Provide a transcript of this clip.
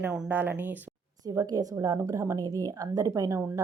ఉండాలని, శివకేశవుల అనుగ్రహం అనేది అందరిపైన ఉండాలి.